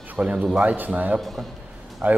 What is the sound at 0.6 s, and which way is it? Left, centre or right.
Speech, right.